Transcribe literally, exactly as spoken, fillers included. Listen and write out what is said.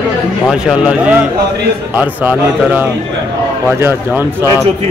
माशाअल्लाह जी, हर साल की तरह ख्वाजा जान साहब।